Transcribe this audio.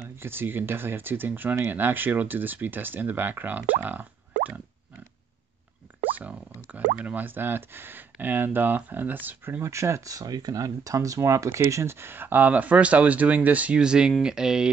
You can see you can definitely have two things running, and actually it'll do the speed test in the background. So I'll go ahead and minimize that, and that's pretty much it. So you can add tons more applications. At first I was doing this using a